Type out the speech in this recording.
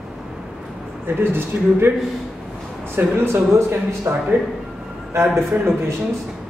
It is distributed. Several servers can be started at different locations.